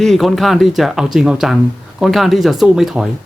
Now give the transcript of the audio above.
ที่ค่อนข้างที่จะเอาจริงเอาจัง ค่อนข้างที่จะสู้ไม่ถอย